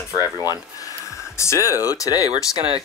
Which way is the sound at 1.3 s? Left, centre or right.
Left.